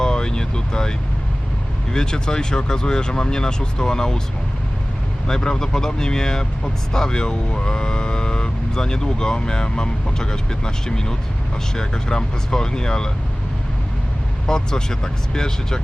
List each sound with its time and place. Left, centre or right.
0.0 s vehicle: centre
1.9 s speech: centre
5.3 s speech: centre
14.4 s speech: centre